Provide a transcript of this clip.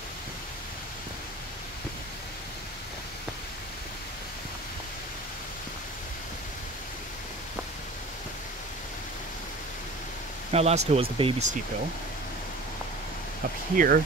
That last hill was the baby steep hill. Up here,